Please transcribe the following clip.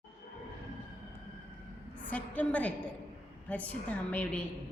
September 8 പരിശുദ്ധ അമ്മയുടെ